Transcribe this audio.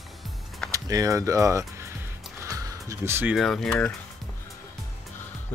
And as you can see down here,